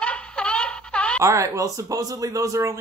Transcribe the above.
Alright, well, supposedly those are only